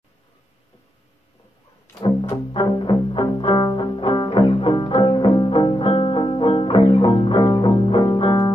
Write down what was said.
(no speech)